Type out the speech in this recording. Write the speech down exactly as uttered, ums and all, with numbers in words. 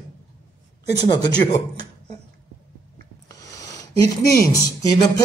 It's not a joke. It means in a